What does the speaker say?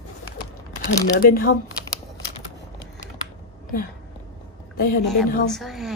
Hình ở bên hông. Nè, đây hình ở bên hông.